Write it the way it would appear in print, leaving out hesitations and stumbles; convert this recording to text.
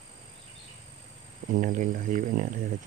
Innalillahi wa inna ilaihi raji'un.